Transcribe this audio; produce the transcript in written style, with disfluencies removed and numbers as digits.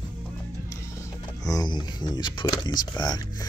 Let me just put these back.